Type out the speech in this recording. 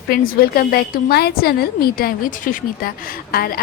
Friends, welcome back to my channel Me Time with Susmita. R.